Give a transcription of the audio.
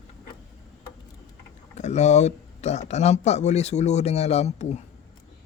Kalau tak nampak boleh suluh dengan lampu.